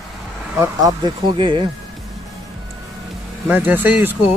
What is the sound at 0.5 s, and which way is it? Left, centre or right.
Speech, centre.